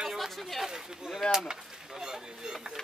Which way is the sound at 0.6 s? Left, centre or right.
Right.